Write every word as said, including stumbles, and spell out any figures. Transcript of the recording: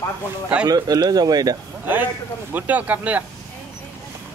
Cup লয়ে যাবো এটা। ভুট্টো কাপ লইয়া।